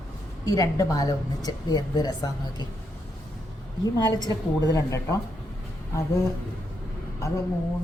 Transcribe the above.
ഈ രണ്ട് മാല ഒന്നിച്ച് ഇത് എന്ത് രസമാണെന്ന് നോക്കി. ഈ മാല ഇച്ചിരി കൂടുതലുണ്ട് കേട്ടോ. അത് 3.